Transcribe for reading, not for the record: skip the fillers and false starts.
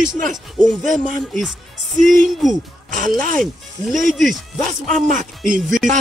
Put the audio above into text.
Und wenn man ist Single, allein, ledig, was man mag in.